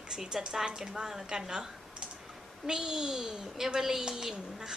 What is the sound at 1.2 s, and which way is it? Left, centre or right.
A woman's voice, right.